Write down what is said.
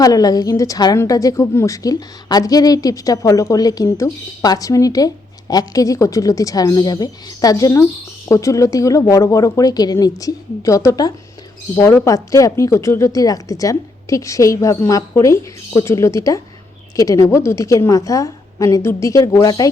ভালো লাগে, কিন্তু ছাড়ানোটা যে খুব মুশকিল। আজকের এই টিপসটা ফলো করলে কিন্তু 5 মিনিটে 1 কেজি কচুরলতি ছাড়ানো যাবে। তার জন্য কচুরলতিগুলো বড় বড় করে কেটে নিচ্ছি। যতটা বড় পাত্রে আপনি কচুরলতি রাখতে চান ঠিক সেই ভাব মাপ করেই কচুরলতিটা কেটে নেব। দুদিকের মাথা মানে দুদিকের গোড়াটাই।